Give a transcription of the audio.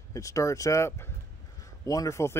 It starts up. Wonderful thing.